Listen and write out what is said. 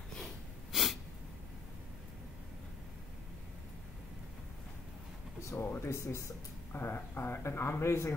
So this is an amazing.